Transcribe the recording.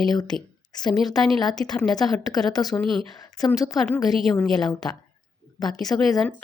होते. समीर तानीला ती थांबण्याचा हट्ट करत असूनही समजूत काढून घरी घेऊन गेला होता. बाकी सगळेजण.